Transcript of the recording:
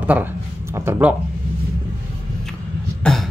Water block.